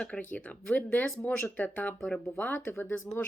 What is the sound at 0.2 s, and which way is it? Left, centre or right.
Speech, left.